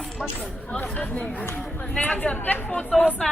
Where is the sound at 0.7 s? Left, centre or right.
Left.